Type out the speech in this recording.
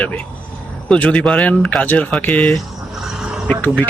যাবে। তো যদি পারেন কাজের ফাঁকে একটু।